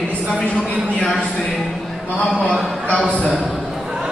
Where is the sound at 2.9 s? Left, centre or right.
Left.